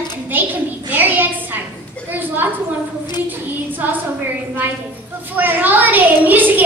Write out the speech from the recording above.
And they can be very exciting. There's lots of wonderful food to eat. It's also very inviting. But for a holiday and music.